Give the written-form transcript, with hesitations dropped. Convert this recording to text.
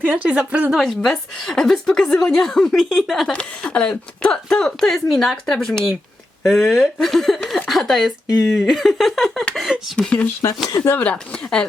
Inaczej zaprezentować bez pokazywania min, ale to jest mina, która brzmi a ta jest i. Śmieszne. Dobra.